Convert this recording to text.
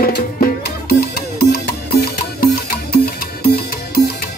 (no speech)